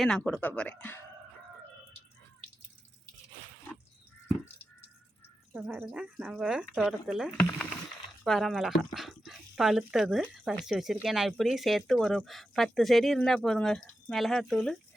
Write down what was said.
நான் கொடுக்க போகிறேன். இப்போ பாருங்க, நம்ம தோட்டத்தில் வரமிளகா பழுத்தது பறித்து வச்சுருக்கேன். நான் இப்படி சேர்த்து ஒரு 10 செடி இருந்தால் போதுங்க மிளகாத்தூள்.